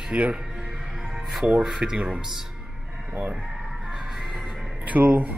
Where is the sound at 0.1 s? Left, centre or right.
Right.